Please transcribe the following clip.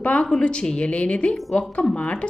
తుపాకులు చేయలేనిది ఒక్క మాట.